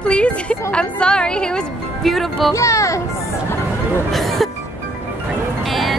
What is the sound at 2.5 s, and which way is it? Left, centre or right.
Speech, left.